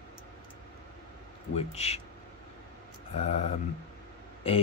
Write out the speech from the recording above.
which